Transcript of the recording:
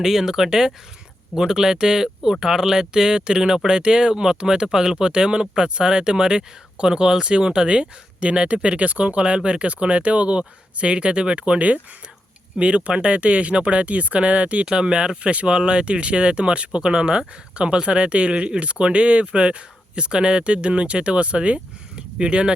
ఎందుకంటే గుంటకలు అయితే టాటర్లు అయితే తిరిగినప్పుడు అయితే మొత్తం అయితే పగిలిపోతాయి. మనం ప్రతిసారి అయితే మరి కొనుక్కోవాల్సి ఉంటుంది. దీన్ని అయితే పెరికేసుకొని కొళాయిలు పెరికేసుకొని అయితే ఒక సైడ్కి అయితే పెట్టుకోండి. మీరు పంట అయితే వేసినప్పుడు అయితే ఇసుక అనేది అయితే ఇట్లా మేర ఫ్రెష్ వాళ్ళు అయితే ఇడిచేది అయితే మర్చిపోకుండా అన్న, కంపల్సరీ అయితే ఇడుచుకోండి. ఇసుక అనేది అయితే దీని నుంచి అయితే వస్తుంది. వీడియో.